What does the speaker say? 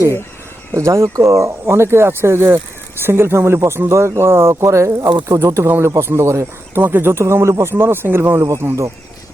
যাই হোক, অনেকে আছে যে সিঙ্গেল ফ্যামিলি পছন্দ করে, আবার কেউ যৌথ ফ্যামিলি পছন্দ করে। তোমাকে যৌথ ফ্যামিলি পছন্দ না সিঙ্গেল ফ্যামিলি পছন্দ?